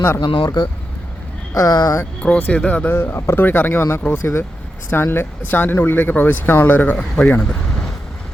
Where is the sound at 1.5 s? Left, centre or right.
Left.